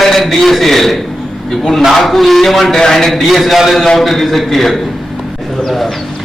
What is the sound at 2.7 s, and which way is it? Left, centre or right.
Speech, centre.